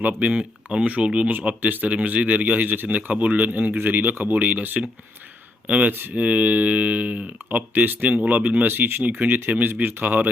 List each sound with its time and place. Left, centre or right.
0.0 s speech: right
5.9 s speech: right
6.1 s speech: right